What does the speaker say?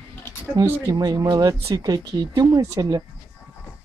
Муськи мои молодцы какие. Тю, машалла.